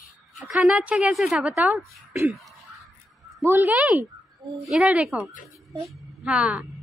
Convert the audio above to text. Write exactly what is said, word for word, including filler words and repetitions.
खाना अच्छा कैसे था बताओ? भूल गई? इधर देखो। हाँ।